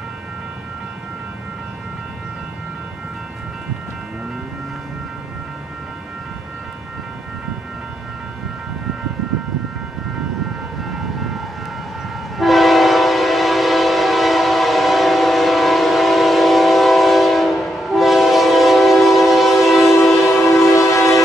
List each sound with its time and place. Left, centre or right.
12.4 s train: centre
20.2 s train: left